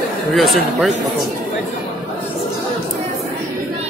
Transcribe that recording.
Ну, я сегодня поеду потом.